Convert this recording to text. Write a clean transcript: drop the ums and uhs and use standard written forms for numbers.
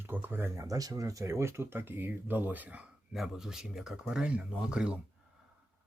Акварельне, а далі вже це. Ось тут так і вдалося. Небо зовсім як акварельне, але акрилом.